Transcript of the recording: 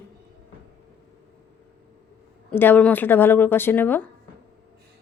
দিয়ে আবার মশলাটা ভালো করে কষিয়ে নেব।